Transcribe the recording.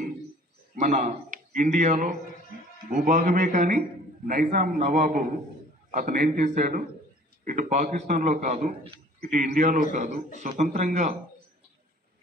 మన ఇండియాలో భూభాగమే కానీ నైజాం నవాబు అతను ఏం చేశాడు, ఇటు పాకిస్తాన్లో కాదు, ఇటు ఇండియాలో కాదు, స్వతంత్రంగా.